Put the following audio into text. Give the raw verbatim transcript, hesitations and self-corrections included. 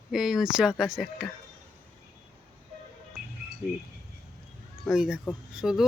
এই উঁচু আকাশ একটা। ওই দেখো শুধু।